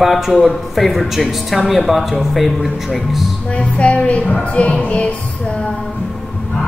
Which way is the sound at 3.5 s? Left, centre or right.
Left.